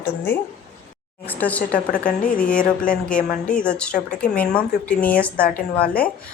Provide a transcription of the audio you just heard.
ఉంటుంది. నెక్స్ట్ వచ్చేటప్పటికండి ఇది aeroplane game అండి. ఇది వచ్చేటప్పటికి మినిమం 15 ఇయర్స్ దాటిన వాళ్ళే.